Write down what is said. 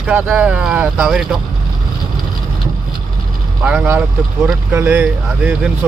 எடுக்காத தவறிட்டோம். பழங்காலத்து பொருட்கள் அது இதுன்னு.